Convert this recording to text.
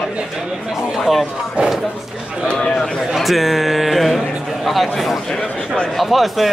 I'll probably say.